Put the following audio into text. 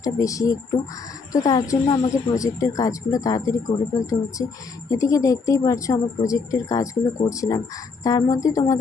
বেশি একটু, তো তার জন্য আমাকে প্রজেক্টের কাজগুলো তাড়াতাড়ি করে ফেলতে হচ্ছে। এদিকে দেখতেই পারছো আমার প্রজেক্টের কাজগুলো করছিলাম, তার মধ্যে তোমাদের।